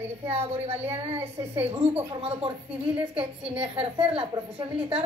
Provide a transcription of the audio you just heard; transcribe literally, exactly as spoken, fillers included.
Milicia Bolivariana es ese grupo formado por civiles que, sin ejercer la profesión militar,